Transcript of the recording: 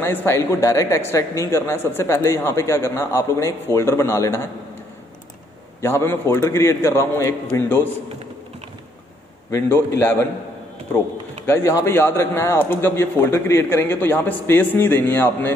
इस फाइल को direct extract नहीं करना है। सबसे पहले यहाँ पे क्या करना है, आप लोगों ने एक फोल्डर बना लेना है। यहाँ पे मैं फोल्डर क्रिएट कर रहा हूँ एक Windows 11 Pro। Guys यहाँ पे याद रखना है, आप लोग जब ये फोल्डर क्रिएट करेंगे तो यहाँ पे स्पेस नहीं देनी है आपने।